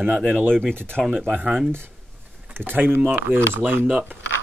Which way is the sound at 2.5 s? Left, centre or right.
Right.